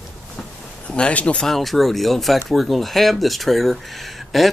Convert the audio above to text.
National Finals Rodeo. In fact, we're going to have this trailer at